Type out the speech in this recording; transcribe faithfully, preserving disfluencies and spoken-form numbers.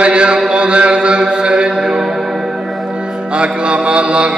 Y el poder del Señor. Aclamad la